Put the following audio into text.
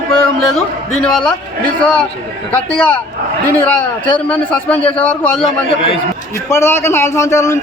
ఉపయోగం లేదు. దీనివల్ల మీరు గట్టిగా దీన్ని చైర్మన్ సస్పెండ్ చేసే వరకు వదలమని చెప్పి ఇప్పటిదాకా 4 సంవత్సరాల నుంచి.